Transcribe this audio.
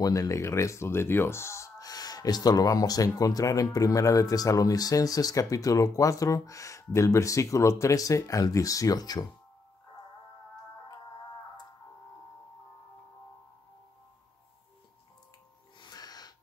En el regreso de Dios. Esto lo vamos a encontrar en Primera de Tesalonicenses capítulo 4, del versículo 13 al 18.